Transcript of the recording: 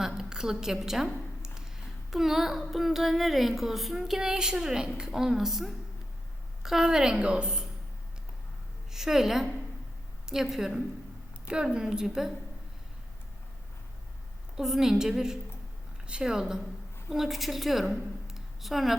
Kılık yapacağım. Bunda ne renk olsun? Yine yeşil renk olmasın. Kahverengi olsun. Şöyle yapıyorum. Gördüğünüz gibi uzun ince bir şey oldu. Bunu küçültüyorum. Sonra